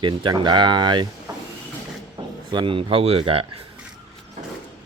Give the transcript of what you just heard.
เป็นจังได ส่วน power กะ